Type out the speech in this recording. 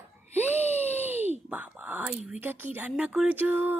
বাবা, ইউভিকা কি রান্না করেছো?